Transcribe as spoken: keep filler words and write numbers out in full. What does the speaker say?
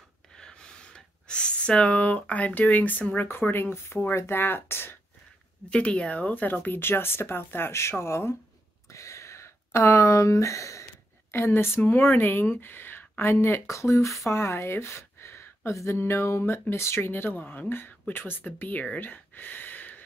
So I'm doing some recording for that video that'll be just about that shawl. Um, and this morning I knit clue five of the Gnome Mystery Knit Along, which was the beard.